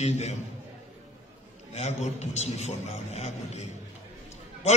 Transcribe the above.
Dɛn. Na ya Gɔd put mi fɔ naw, na ya a go de. Bɔt